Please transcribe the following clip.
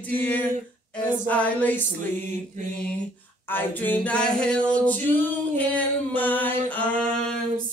Dear, as I lay sleeping, I dreamed I held you in my arms.